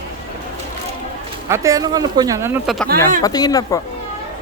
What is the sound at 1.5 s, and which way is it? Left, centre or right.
Speech, centre.